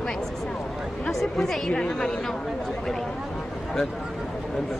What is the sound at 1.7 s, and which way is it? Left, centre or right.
Speech, centre.